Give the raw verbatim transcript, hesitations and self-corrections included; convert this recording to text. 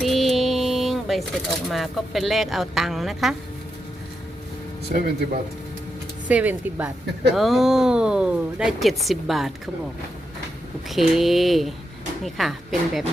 ปิ้งใบเสร็จออกมาก็ไปแลกเอาตังค์นะคะ Seventy baht. Seventy บาท โอ้ ได้ เจ็ดสิบ บาทเขาบอก โอเค นี่ค่ะ เป็นแบบ